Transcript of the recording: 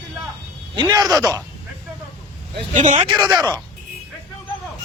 ಇನ್ಯಾರ್ದು ಅದು? ಇದನ್ನ ಹಾಕಿರೋದು ಯಾರು?